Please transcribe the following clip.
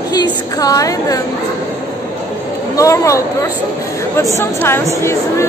He's kind and normal person, but sometimes he's really.